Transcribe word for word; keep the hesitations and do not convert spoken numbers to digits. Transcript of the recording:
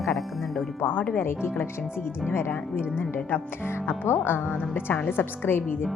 കിടക്കുന്നുണ്ട്. ഒരുപാട് variety collections ഇതിന് വരാൻ വരുന്നുണ്ട് കേട്ടോ. അപ്പോൾ നമ്മുടെ ചാനൽ സബ്സ്ക്രൈബ് ചെയ്തിട്ട്.